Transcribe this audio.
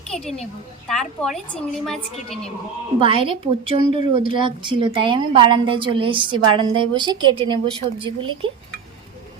কেটে নেব, তারপরে চিংড়ি মাছ কেটে নেব। বাইরে প্রচণ্ড রোদ লাগছিল, তাই আমি বারান্দায় চলে এসেছি। বারান্দায় বসে কেটে নেব সবজিগুলিকে।